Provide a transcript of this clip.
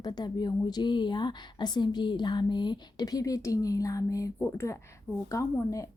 ပတ်သက်ပြီးတော့ငွေကြေးတွေကအဆင်ပြေလာမယ်တဖြည်းဖြည်းတည်ငြိမ်လာမယ်ကိုယ့်အတွက်ဟိုကောင်းမွန်တဲ့။